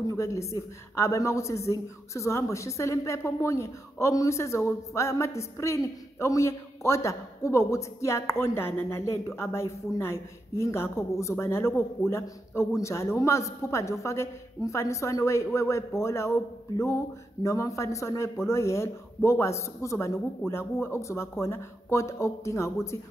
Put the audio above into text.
Uphunyuke kulesifo. Abema ukuthi izinyo usizohamba ushisela impepho, omunye usezofaka ama-Disprin, omunye, kodwa kube ukuthi kuyaqondana nalento abayifunayo. Yingakho-ke uzoba naloko kugula okunjalo. Uma uziphupha nje ufake umfaniswano webhola o-blue noma umfaniswano webhola o-yellow, bokwazi kuzoba nokugula kuwe okuzoba khona, kodwa okudinga ukuthi.